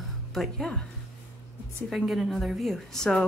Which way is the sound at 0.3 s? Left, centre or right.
Centre.